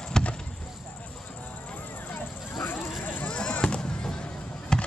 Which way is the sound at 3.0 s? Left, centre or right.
Left.